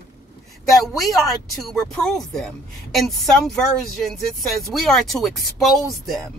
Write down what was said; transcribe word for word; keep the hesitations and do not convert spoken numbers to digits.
That we are to reprove them. In some versions, it says we are to expose them.